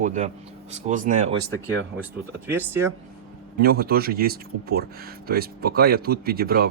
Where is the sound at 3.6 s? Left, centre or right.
Right.